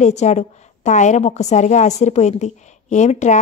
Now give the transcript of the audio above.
లేచాడు. తాయరం ఒక్కసారిగా ఆశ్చర్యపోయింది. ఏమిట్రా?